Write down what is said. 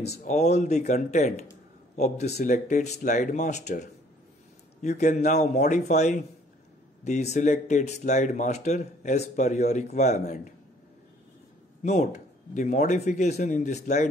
All the content of the selected slide master. You can now modify the selected slide master as per your requirement. Note, the modification in the slide